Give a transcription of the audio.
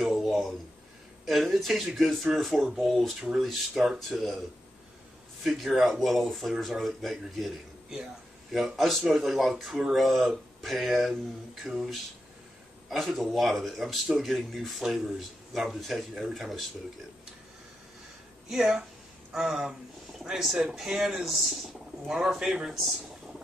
Go along. And it takes a good 3 or 4 bowls to really start to figure out what all the flavors are that you're getting. Yeah. You know, I smoked like a lot of Kura, Pan, Kush. I smoked a lot of it. I'm still getting new flavors that I'm detecting every time I smoke it. Yeah. Like I said, Pan is one of our favorites.